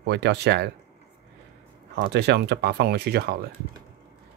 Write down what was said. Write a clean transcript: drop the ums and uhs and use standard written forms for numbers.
不会掉下来了。好，这下我们再把它放回去就好了。